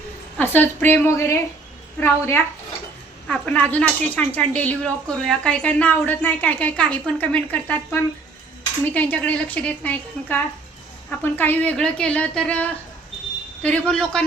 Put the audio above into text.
असंच प्रेम वगैरे राहू द्या. आपण अजून असे छान छान डेली व्लॉग करूया. काही काहींना आवडत नाही, काय काय काही पण कमेंट करतात, पण मी त्यांच्याकडे लक्ष देत नाही, कारण का आपण काही वेगळं केलं तर तरी पण लोकांना.